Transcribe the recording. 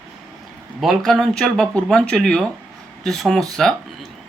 Balkan অঞ্চল বা পূর্বাঞ্চলীয় যে সমস্যা।